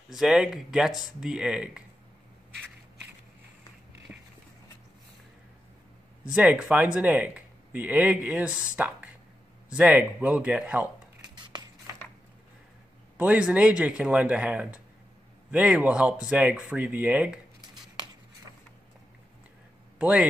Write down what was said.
Zeg gets the egg. Zeg finds an egg. The egg is stuck. Zeg will get help. Blaze and AJ can lend a hand. They will help Zeg free the egg. Blaze